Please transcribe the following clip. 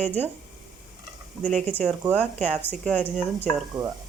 ഇതിലേക്ക് ചേർക്കുക. ക്യാപ്സിക്കം അരിഞ്ഞതും ചേർക്കുക.